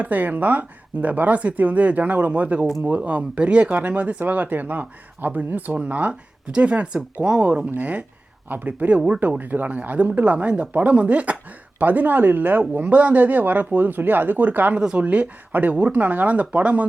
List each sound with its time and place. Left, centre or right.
0.0 s speech: right
14.8 s a woman's voice: centre
15.0 s speech: right